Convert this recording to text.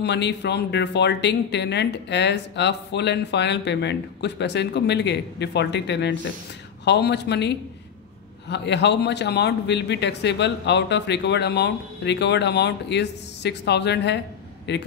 Money from defaulting tenant as a full and final payment. कुछ पैसे इनको मिल गए डिफॉल्टिंग टेनेंट से। How much money, how much amount will be taxable out of recovered amount? Recovered amount is 6,000 है।